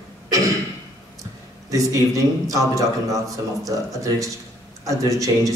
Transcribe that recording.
This evening, I'll be talking about some of the other changes.